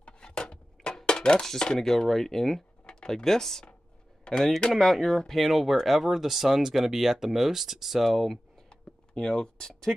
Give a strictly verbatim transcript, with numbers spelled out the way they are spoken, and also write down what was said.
That's just gonna go right in like this. And then you're gonna mount your panel wherever the sun's gonna be at the most. So, you know, take